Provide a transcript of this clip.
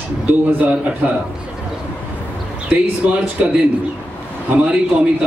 2018 23 मार्च का दिन हमारी कौमी।